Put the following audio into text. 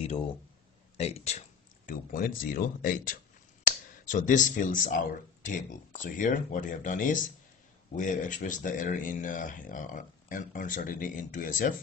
2.08. So this fills our table. So here what we have done is we have expressed the error in uncertainty in 2SF.